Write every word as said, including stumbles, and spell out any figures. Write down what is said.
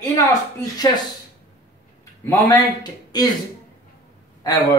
Inauspicious moment is averted.